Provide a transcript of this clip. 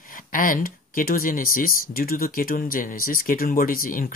And ketogenesis, due to the ketogenesis, ketone body is